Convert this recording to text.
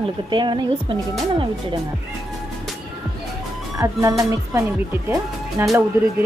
உங்களுக்கு தேவையான யூஸ் பண்ணிக்கோங்க, நல்லா விட்டுடுங்க. அது நல்லா மிக்ஸ் பண்ணி விட்டுட்டு நல்லா உதிரி உதிரி.